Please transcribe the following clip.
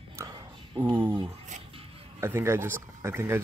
Ooh, I think I just